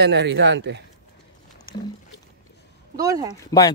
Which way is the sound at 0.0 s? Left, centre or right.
Right.